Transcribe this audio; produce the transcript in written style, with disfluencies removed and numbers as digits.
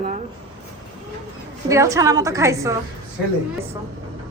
বিড়াল ছানা মতো খাইছো। ছেলে। খাইছো।